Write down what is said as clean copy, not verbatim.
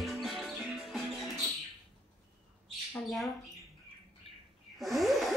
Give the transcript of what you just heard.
Andiamo.